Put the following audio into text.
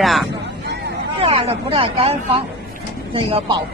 啊？这样的不太敢放那个爆。